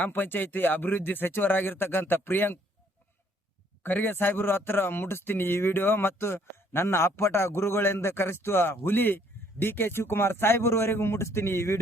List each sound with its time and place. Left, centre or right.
0.1 s speech: left
3.8 s speech: left